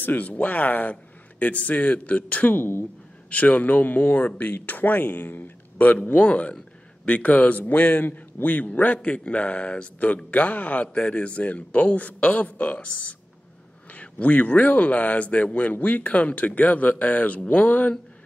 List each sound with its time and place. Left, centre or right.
0.0 s a man's voice: left
2.6 s speech: left
3.3 s a man's voice: left
13.9 s a man's voice: left